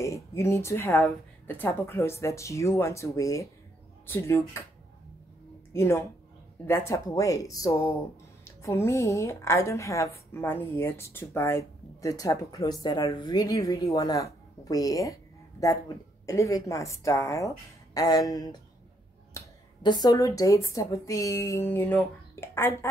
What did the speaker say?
You need to have the type of clothes that you want to wear to look, you know, that type of way. So for me, I don't have money yet to buy the type of clothes that I really, really want to wear that would elevate my style and the solo dates type of thing, you know. I